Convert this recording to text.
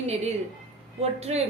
நெடில். ஒற்று.